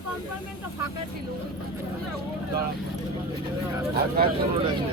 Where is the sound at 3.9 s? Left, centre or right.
Right.